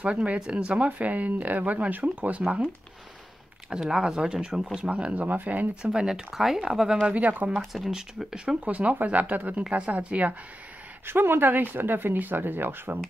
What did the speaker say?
Wollten wir jetzt in Sommerferien, wollten wir einen Schwimmkurs machen. Also Lara sollte einen Schwimmkurs machen in Sommerferien. Jetzt sind wir in der Türkei, aber wenn wir wiederkommen, macht sie den Schwimmkurs noch, weil sie ab der 3. Klasse hat sie ja Schwimmunterricht und da finde ich, sollte sie auch schwimmen.